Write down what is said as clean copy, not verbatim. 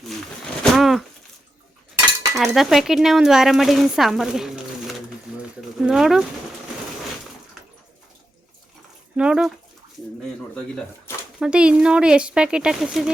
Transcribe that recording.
ಹಾಂ, ಅರ್ಧ ಪ್ಯಾಕೆಟ್ನೇ ಒಂದು ವಾರ ಮಾಡಿದ್ದೀನಿ ಸಾಂಬಾರಿಗೆ. ನೋಡು ನೋಡು. ಎಣ್ಣೆ ಏನು ಹೊಡೆದಾಗಿಲ್ಲ. ಮತ್ತು ಇನ್ನು ನೋಡು, ಎಷ್ಟು ಪ್ಯಾಕೆಟ್ ಹಾಕಿಸಿದ್ದೀನಿ.